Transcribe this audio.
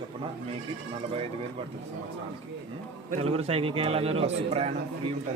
చొప్పున మీకు 45,000 పడుతుంది సంవత్సరానికి. నలుగురు సైకిల్కి వెళ్ళారు. బస్సు ప్రయాణం ఫ్రీ ఉంటుంది.